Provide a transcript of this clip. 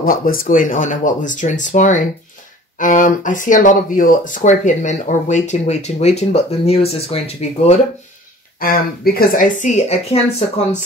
What was going on and what was transpiring. I see a lot of you Scorpion men are waiting, waiting, waiting, but the news is going to be good. Because I see a Cancer comes.